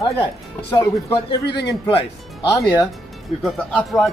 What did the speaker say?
Okay, so we've got everything in place. I'm here. We've got the upright.